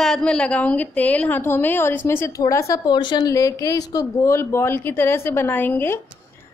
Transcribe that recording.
बाद मैं लगाऊंगी तेल हाथों में और इसमें से थोड़ा सा पोर्शन लेके इसको गोल बॉल की तरह से बनाएंगे।